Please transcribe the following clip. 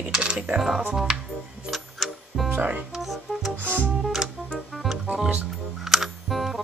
You can just take that off. Sorry. You just.